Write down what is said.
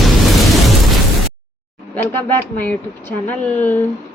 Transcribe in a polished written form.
Welcome back my YouTube channel.